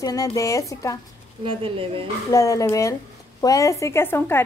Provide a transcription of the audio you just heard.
De Ésika. La de Level. La de Level. Puede decir que son